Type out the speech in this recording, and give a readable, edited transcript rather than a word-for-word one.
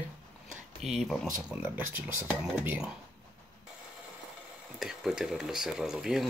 Y vamos a ponerle esto y lo cerramos bien. Después de haberlo cerrado bien,